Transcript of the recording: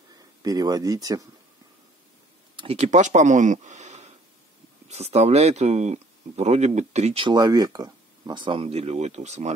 Переводите. Экипаж, по-моему, составляет вроде бы 3 человека на самом деле у этого самолета.